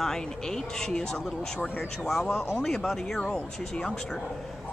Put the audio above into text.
98. She is a little short-haired Chihuahua, only about a year old. She's a youngster.